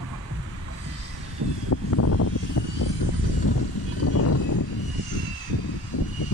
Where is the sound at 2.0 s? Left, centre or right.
Left.